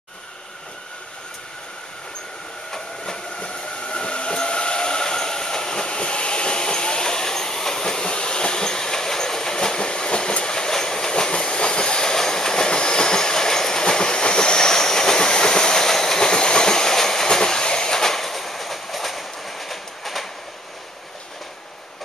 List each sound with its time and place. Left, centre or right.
3.3 s vehicle: left; by 16.3 s centre
16.3 s train: left; by 20.2 s centre